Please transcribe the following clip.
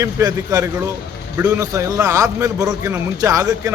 ಅಧಿಕಾರಿಗಳು ಬಿಡುವಿನ ಎಲ್ಲ ಆದಮೇಲೆ ಬರೋಕ್ಕಿಂತ ಮುಂಚೆ, ಆಗೋಕ್ಕಿಂತ.